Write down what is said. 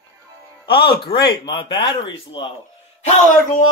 Oh great, my battery's low. Hello everyone!